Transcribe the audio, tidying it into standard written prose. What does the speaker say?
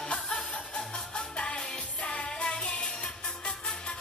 오빠를 사랑해.